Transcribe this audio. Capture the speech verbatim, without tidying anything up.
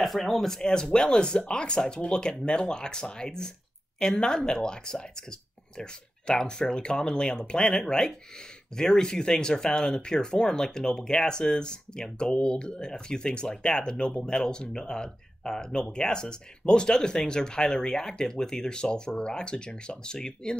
For elements as well as oxides, we'll look at metal oxides and nonmetal oxides because they're found fairly commonly on the planet, right? Very few things are found in the pure form, like the noble gases, you know, gold, a few things like that, the noble metals and uh, uh, noble gases. Most other things are highly reactive with either sulfur or oxygen or something. So you, in